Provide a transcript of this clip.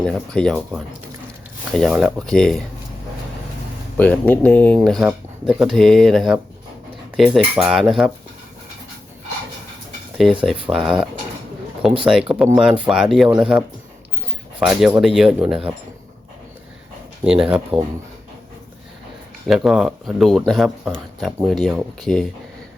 นะครับเขย่าก่อน เขย่าแล้วโอเค เปิดนิดนึงนะครับ แล้วก็เทนะครับ เทใส่ฝานะครับ เทใส่ฝา ผมใส่ก็ประมาณฝาเดียวนะครับ ฝาเดียวก็ได้เยอะอยู่นะครับ นี่นะครับผม แล้วก็ดูดนะครับจับมือเดียวโอเค